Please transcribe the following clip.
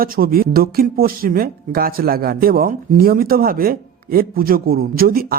ছবি দক্ষিণ পশ্চিমে গাছ লাগান এবং নিয়মিতভাবে এর পুজো করুন। যদি